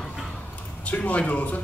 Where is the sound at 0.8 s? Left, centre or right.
Left.